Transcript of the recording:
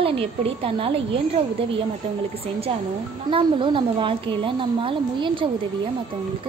எப்படி தன்னால் இயன்ற உதவியை மற்றவங்களுக்கு செஞ்சாலும் நம்மளும் நம்ம வாழ்க்கையில் நம்மால் முயன்ற உதவியை மற்றவங்களுக்கு.